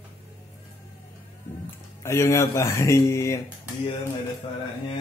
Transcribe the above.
Ayo ngapain? Diam, ada suaranya.